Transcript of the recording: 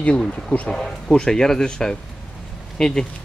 Иди, Лунтик, кушай. Кушай, я разрешаю. Иди.